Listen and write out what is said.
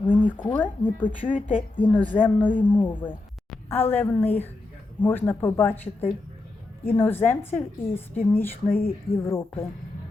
Ви ніколи не почуєте іноземної мови, але в них можна побачити іноземців із Північної Європи.